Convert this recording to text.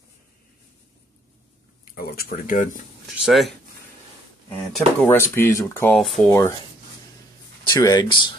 That looks pretty good, what you say? And typical recipes would call for 2 eggs.